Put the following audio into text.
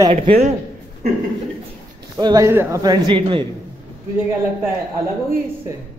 बैठ फिर। ओए भाई फ्रंट सीट में। तुझे क्या लगता है अलग होगी इससे?